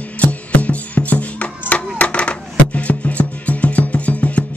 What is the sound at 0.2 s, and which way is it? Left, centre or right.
Music, left.